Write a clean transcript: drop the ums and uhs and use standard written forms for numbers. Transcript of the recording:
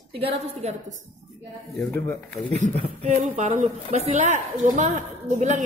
300, 300. Ya udah, Mbak, balikin, Mbak. Eh, lu parah lu. Pastilah gua mah gua bilang.